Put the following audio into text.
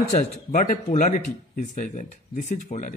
Uncharged, but a polarity is present. This is polarity.